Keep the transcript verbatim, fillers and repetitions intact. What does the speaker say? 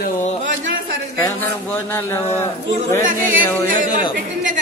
భోజనాలు సరిగ్గా టైం సరిగ్గా భోజనాలు లేవు, వేడి నీళ్ళు లేవు, ఏంటి లేవు. పెట్టిందే.